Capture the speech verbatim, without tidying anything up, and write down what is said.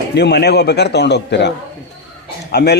ನೀವು ಮನೆಗೆ ಹೋಗ್ಬೇಕಾದ್ರೆ ತೊಗೊಂಡು ಹೋಗ್ತೀರಾ ಆಮೇಲೆ.